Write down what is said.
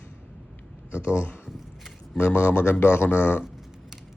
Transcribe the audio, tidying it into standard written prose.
Ito, may mga maganda ako na.